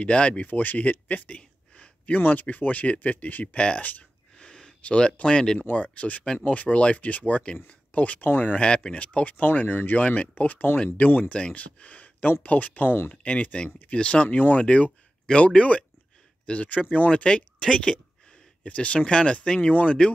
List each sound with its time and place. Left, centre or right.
0.0 s speech: left
0.4 s a man's voice: left
4.4 s a sound: centre
5.2 s speech: centre
5.7 s speech: left
8.5 s speech: centre; by 13.0 s left
13.2 s speech: left